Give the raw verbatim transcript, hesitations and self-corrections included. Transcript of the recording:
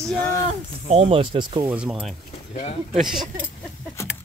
Yes. Almost as cool as mine. Yeah.